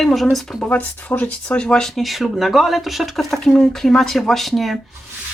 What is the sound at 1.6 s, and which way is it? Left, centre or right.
Speech, centre.